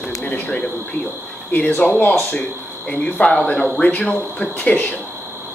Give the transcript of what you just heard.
Administrative appeal. It is a lawsuit, and you filed an original petition.